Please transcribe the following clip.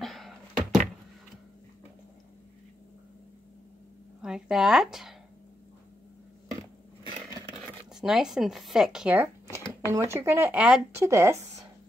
Like that. It's nice and thick here. And what you're going to add to this